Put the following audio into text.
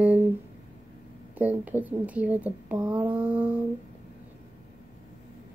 Then put some teeth at the bottom.